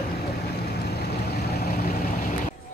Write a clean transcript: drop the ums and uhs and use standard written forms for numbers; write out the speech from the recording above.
(no speech)